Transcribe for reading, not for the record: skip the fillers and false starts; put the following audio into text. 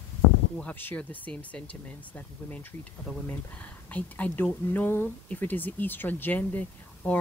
who have shared the same sentiments that women treat other women. I don't know if it is the estrogen.